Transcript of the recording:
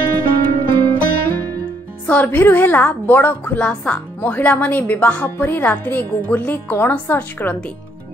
ସର୍ଭେରୁ ହେଲା ବଡ଼ ଖୁଲାସା, ମହିଳାମାନେ ବିବାହ ପରେ ରାତିରେ ଗୁଗୁଲରେ କ'ଣ ସର୍ଚ୍ଚ କରନ୍ତି?